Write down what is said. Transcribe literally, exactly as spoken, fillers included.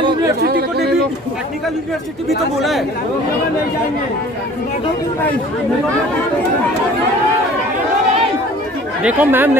University को भी, technical university भी तो बोला है। देखो मैम।